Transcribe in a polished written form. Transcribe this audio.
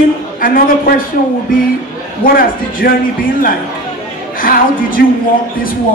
Another question will be, what has the journey been like? How did you walk this walk?